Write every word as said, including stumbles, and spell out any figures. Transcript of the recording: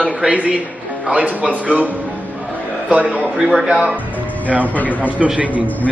Nothing crazy. I only took one scoop. Felt like a normal pre-workout. Yeah, I'm fucking, I'm still shaking.